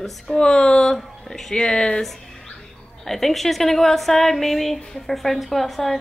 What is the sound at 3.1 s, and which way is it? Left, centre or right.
A woman's voice, centre.